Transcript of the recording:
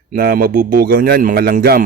Na mabubugaw niyan, mga langgam.